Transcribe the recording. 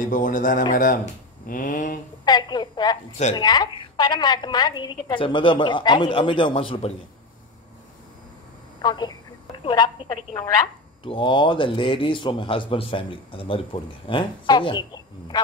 இப்போ ஒன்று தானே மேடம்? ம். Okay sir. சரி. பரமாத்மா தேவிக்கு. சரி, மெதுவாக, அமைதியாக மனசில் படிங்க. ஓகே, ஒரு அப்படி படிக்கணுங்களா? To all the ladies from my husband's family, அந்த மாதிரி போடுங்க. ஆ, சரியா? ஓகே.